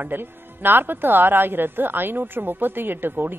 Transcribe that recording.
ஆண்டில் 46,538 கோடி.